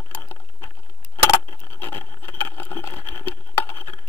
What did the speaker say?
(no speech)